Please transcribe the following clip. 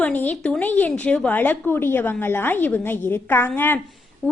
துணை என்று வாழக்கூடியவங்களா இவங்க இருக்காங்க.